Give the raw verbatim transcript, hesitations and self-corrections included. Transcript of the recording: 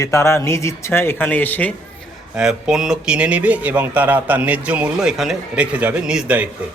তারা নিজ ইচ্ছায় এখানে এসে পণ্য কিনে নেবে এবং তারা তার ন্যায্য মূল্য এখানে রেখে যাবে নিজ দায়িত্বে।